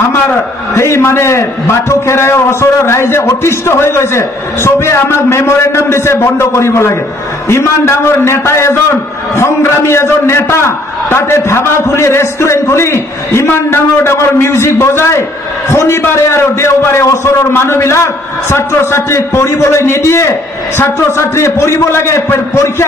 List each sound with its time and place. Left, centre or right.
0.7 s a man's voice: left